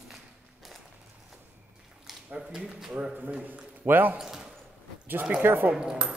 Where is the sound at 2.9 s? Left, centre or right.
Right.